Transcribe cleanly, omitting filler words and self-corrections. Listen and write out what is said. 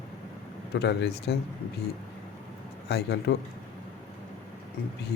Total resistance V I equal to V.